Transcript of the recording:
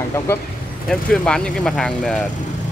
Cao cấp. Em chuyên bán những cái mặt hàng.